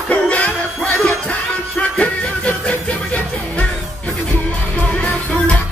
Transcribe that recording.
Around, that's right, the time is tricky.